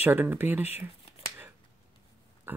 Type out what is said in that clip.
Shirt under Banisher.